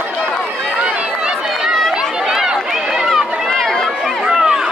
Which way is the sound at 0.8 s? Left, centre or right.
Right.